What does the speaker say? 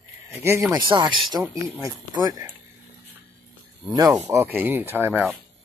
I gave you my socks. Don't eat my foot. No. Okay, you need a timeout.